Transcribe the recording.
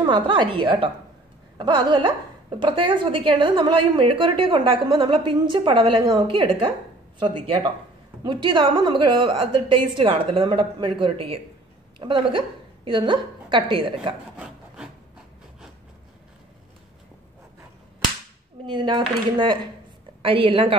മാത്രം അരിയുക കേട്ടോ. അപ്പോൾ അതുമല്ല, പ്രത്യേകം ശ്രദ്ധിക്കേണ്ടത്, നമ്മൾ ഈ മെഴുക്കുരട്ടിയൊക്കെ ഉണ്ടാക്കുമ്പോൾ നമ്മൾ പിഞ്ച് പടവലങ്ങ നോക്കി എടുക്കാൻ ശ്രദ്ധിക്കുക കേട്ടോ. മുറ്റിയതാകുമ്പോൾ നമുക്ക് അത് ടേസ്റ്റ് കാണത്തില്ല നമ്മുടെ മെഴുക്കുരട്ടിക്ക്. അപ്പോൾ നമുക്ക് ഇതൊന്ന് കട്ട് ചെയ്തെടുക്കാം. പിന്നെ ഇതിനകത്തിരിക്കുന്ന അരിയെല്ലാം.